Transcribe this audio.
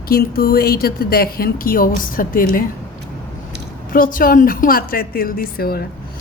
কিন্তু এইটাতে দেখেন কি অবস্থা, তেলে প্রচণ্ড মাত্রায় তেল দিছে ওরা।